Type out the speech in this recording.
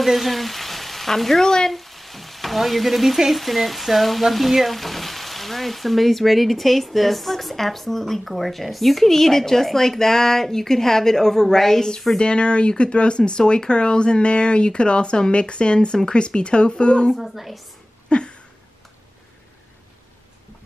Vision. I'm drooling. Well, you're going to be tasting it, so lucky you. All right, somebody's ready to taste this. This looks absolutely gorgeous. You could eat it just like that. You could have it over rice for dinner. You could throw some soy curls in there. You could also mix in some crispy tofu. Ooh, it smells nice.